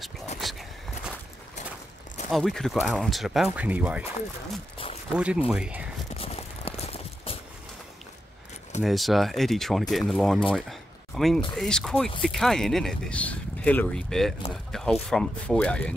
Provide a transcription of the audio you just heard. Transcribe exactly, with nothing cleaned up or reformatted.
This place. Oh, we could have got out onto the balcony way. Why didn't we? And there's uh, Eddie trying to get in the limelight. I mean, it's quite decaying, isn't it, this pillory bit and the, the whole front foyer.